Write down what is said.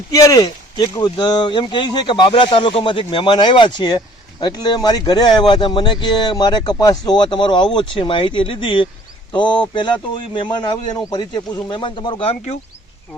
અત્યારે એક એમ કહે છે કે બાબરા તાલુકામાંથી એક મહેમાન આવ્યા છે, એટલે મારી ઘરે આવ્યા હતા. મને કે મારે કપાસ જોવા તમારો આવવો જ છે. માહિતી લીધી તો પહેલાં તો એ મહેમાન આવ્યું, એનો હું પરિચય પૂછું. મહેમાન, તમારું ગામ કયું?